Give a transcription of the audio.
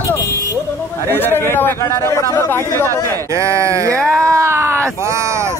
अरे इधर गेट पे खड़ा रहो, हम लोग पीछे जाते हैं। Yes. बस।